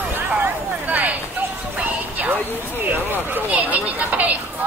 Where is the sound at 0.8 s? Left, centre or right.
Right.